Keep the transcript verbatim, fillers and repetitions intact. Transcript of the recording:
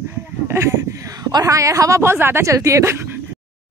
और हाँ यार हवा बहुत ज्यादा चलती है इधर।